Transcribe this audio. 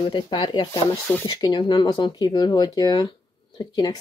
Egy pár értelmes szót is kinyögnöm, azon kívül, hogy kinek.